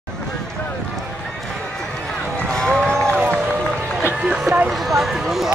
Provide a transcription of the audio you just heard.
Excited about being here.